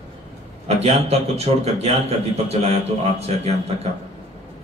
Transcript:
अज्ञानता को छोड़कर ज्ञान का दीपक जलाया तो आज से अज्ञानता का।